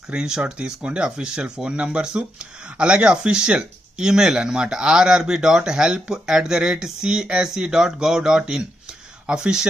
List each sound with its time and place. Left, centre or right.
0.1 s speech: centre